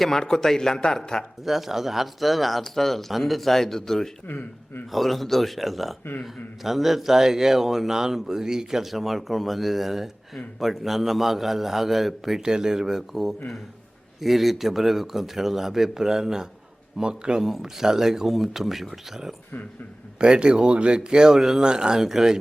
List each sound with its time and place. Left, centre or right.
0.0 s speech: centre
1.5 s speech: centre
4.3 s a man's voice: left
4.9 s speech: centre
17.0 s speech: right
17.4 s speech: centre
20.1 s speech: right
21.3 s speech: centre
21.6 s speech: centre